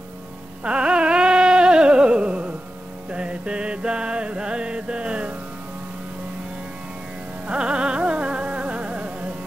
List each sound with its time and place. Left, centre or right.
0.7 s music: right
7.4 s music: centre